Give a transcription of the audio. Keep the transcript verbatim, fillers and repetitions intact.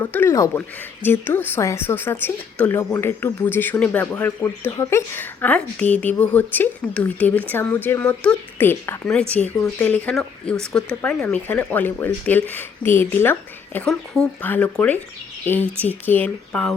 মতো লবণ। যেহেতু সয়া সস আছে, তো লবণটা একটু বুঝে শুনে ব্যবহার করতে হবে। আর দিয়ে দিব হচ্ছে দুই টেবিল চামচের মতো তেল। আপনারা যে কোনো তেল এখানে ইউজ করতে পারেন, আমি এখানে অলিভ অয়েল তেল দিয়ে দিলাম। এখন খুব ভালো করে এই চিকেন পাউ।